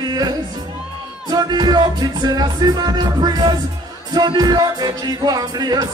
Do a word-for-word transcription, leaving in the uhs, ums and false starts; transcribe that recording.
Turn it up, King Selassie man a praise. Turn it up, make it go and blaze.